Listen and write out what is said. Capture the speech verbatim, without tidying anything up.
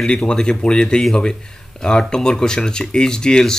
তোমাদেরকে পড়ে যেতেই হবে। আট নম্বর কোশ্চেন হচ্ছে এইচডিএলসি।